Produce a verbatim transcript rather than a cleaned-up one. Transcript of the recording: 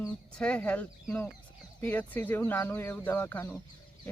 છે હેલ્થનું પીએચસી જેવું નાનું એવું દવાખાનું.